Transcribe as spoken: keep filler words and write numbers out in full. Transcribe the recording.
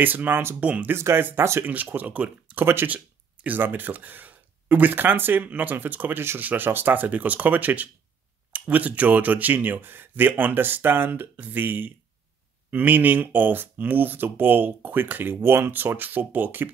Mason Mount, boom. These guys, that's your English quotes are good. Kovacic is in that midfield. With Kante not on fit, Kovacic should, should have started because Kovacic with Jorginho, they understand the meaning of move the ball quickly, one-touch football, keep